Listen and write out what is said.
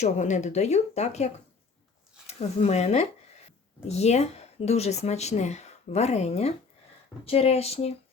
Чого не додаю, так як в мене є дуже смачне варення черешні.